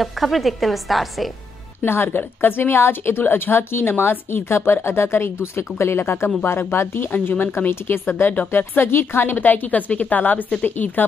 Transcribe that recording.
अब खबरें देखते हैं विस्तार से। नाहरगढ़ कस्बे में आज ईद उल अजहा की नमाज ईदगाह पर अदा कर एक दूसरे को गले लगाकर मुबारकबाद दी। अंजुमन कमेटी के सदर डॉक्टर सगीर खान ने बताया कि कस्बे के तालाब स्थित ईदगाह